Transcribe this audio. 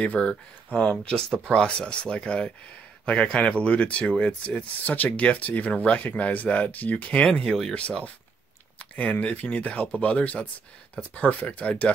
Savor just the process, like I kind of alluded to. It's such a gift to even recognize that you can heal yourself. And if you need the help of others, that's perfect. I